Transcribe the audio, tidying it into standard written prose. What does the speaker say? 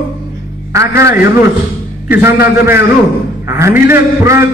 आँकडा हेर्नुहोस् किसान दाजुभाइहरू, हामीले प्रयोग।